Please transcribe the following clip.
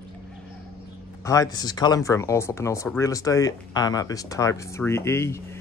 Hi, this is Callum from Allsopp and Allsopp Real Estate. I'm at this Type 3E.